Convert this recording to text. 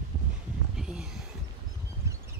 Ayan.